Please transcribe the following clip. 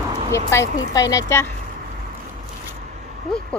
เก็บไปคุยไปนะจ๊ะ อุ้ยข